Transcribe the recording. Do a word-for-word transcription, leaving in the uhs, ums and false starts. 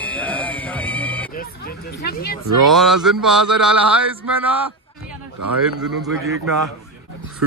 So, da sind wir. Seid ihr alle heiß, Männer? Da hinten sind unsere Gegner.